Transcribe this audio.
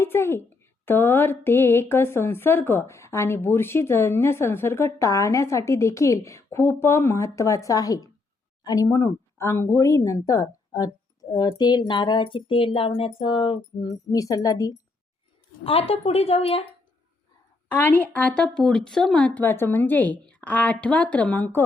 आहे. तर ते एक संसर्ग आणि बुरशीजन्य संसर्ग टाळण्यासाठी देखील खूप महत्त्वाचं आहे. आणि म्हणून आंघोळीनंतर तेल, नारळाचे तेल लावण्याचं मी सल्ला देईन. आता पुढे जाऊया आणि आता पुढचं महत्त्वाचं म्हणजे आठवा क्रमांक.